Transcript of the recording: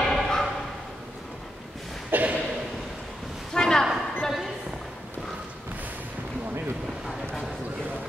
Time out, judges.